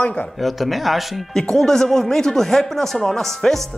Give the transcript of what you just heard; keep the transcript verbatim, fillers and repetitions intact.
Hein, cara? Eu também acho, hein? E com o desenvolvimento do rap nacional nas festas,